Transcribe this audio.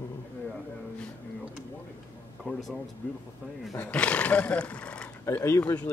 Yeah, you know, cortisone's a beautiful thing, I guess. Are you virtually?